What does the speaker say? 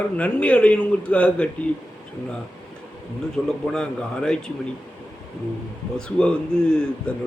நன்மை அடையணுங்கிறதுக்காக கட்டி சொன்னார். இன்னும் சொல்லப்போனால் அங்கே ஆராய்ச்சி மணி ஒரு பசுவை வந்து தன்னோட.